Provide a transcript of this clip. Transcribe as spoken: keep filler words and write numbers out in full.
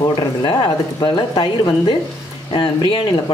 போடுறதில்ல. அதுக்கு பதிலாக தயிர் வந்து பிரியாணியில்.